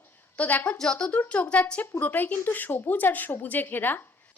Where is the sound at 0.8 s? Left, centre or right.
Centre; by 3.9 s left.